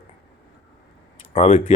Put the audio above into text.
ആ വ്യക്തി.